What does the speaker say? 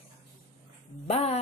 Bye.